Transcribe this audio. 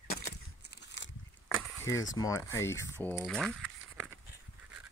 Here's my A4 one.